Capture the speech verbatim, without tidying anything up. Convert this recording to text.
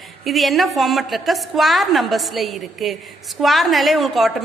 இது என்ன ஃபார்மேட்ல இருக்க? ஸ்கொயர் நம்பர்ஸ்ல இருக்கு. ஸ்கொயர்னாலே உங்களுக்கு ஆட்டோமேட்டிக்.